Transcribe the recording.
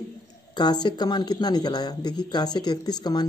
कासेक का मान कितना निकल आया, देखिए कासेक 31 का मान।